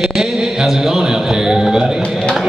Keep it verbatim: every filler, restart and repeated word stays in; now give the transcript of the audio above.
Hey, how's it going out there, everybody?